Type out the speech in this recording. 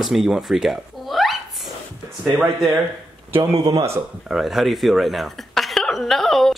Me, you won't freak out. What? Stay right there. Don't move a muscle. All right, how do you feel right now? I don't know.